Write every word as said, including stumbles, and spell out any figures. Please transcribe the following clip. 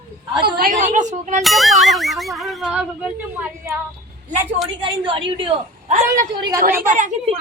હવે ચોરી કરી. ભાઈ, આપણા છોકરાને કેમ મારો? ના મારો, મારા છોકરાને કેમ મારી રહ્યા? લે, ચોરી કરીને દોડી ઉડ્યો. ચાલ ને, ચોરી ચોરી કરી આખી.